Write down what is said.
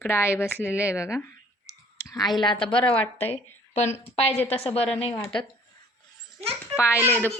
इकडं आई बसलेले आहे बघा. आईला आता बरं वाटतंय, पण पाहिजे तसं बरं नाही वाटत. पाय लय.